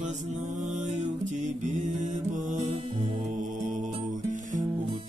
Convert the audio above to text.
Знаю, в тебе покой.